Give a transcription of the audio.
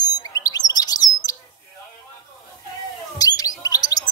(no speech)